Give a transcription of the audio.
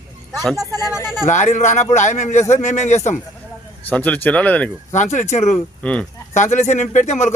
లారీలు రానప్పుడు ఆయన ఏం చేస్తారు, మేమేం చేస్తాం? సంచులు ఇచ్చిరా లేదా నీకు? సంచులు ఇచ్చిండ్రు. సంచులు ఇచ్చి నింపి పెడితే.